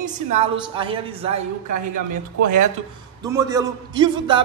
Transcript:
Ensiná-los a realizar aí o carregamento correto do modelo IVO.